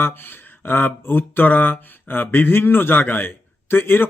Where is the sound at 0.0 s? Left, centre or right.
Left.